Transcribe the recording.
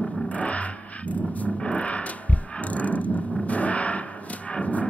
(no speech)